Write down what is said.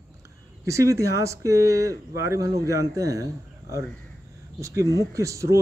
किसी भी इतिहास के बारे में हम लोग जानते हैं और उसके मुख्य स्रोत।